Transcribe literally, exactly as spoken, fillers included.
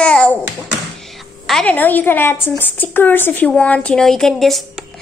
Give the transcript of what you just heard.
I don't know, you can add some stickers if you want, you know, you can just